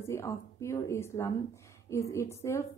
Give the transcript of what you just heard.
Of pure Islam is itself.